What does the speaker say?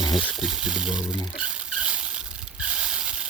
Газку підбавимо.